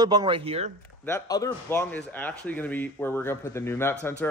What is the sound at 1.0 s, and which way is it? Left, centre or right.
Speech, centre.